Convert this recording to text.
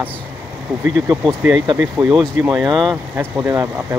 O vídeo que eu postei aí também foi hoje de manhã, respondendo a pergunta.